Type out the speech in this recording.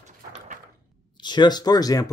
Just for example,